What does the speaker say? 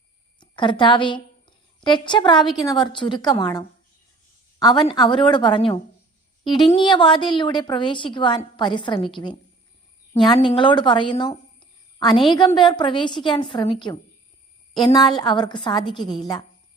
കർത്താവേ, രക്ഷ പ്രാപിക്കുന്നവർ ചുരുക്കമാണോ? അവൻ അവരോട് പറഞ്ഞു, ഇടുങ്ങിയ വാതിലിലൂടെ പ്രവേശിക്കുവാൻ പരിശ്രമിക്കുവിൻ. ഞാൻ നിങ്ങളോട് പറയുന്നു, അനേകം പേർ പ്രവേശിക്കാൻ ശ്രമിക്കും, എന്നാൽ അവർക്ക് സാധിക്കുകയില്ല.